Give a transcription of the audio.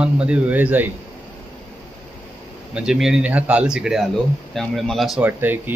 मध्ये वेळ जाईल. म्हणजे मी आणि नेहा कालच इकडे आलो, त्यामुळे मला असं वाटतंय की.